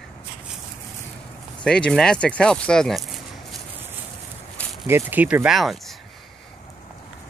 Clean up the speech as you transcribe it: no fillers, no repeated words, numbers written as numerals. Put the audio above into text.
See, gymnastics helps, doesn't it? You get to keep your balance.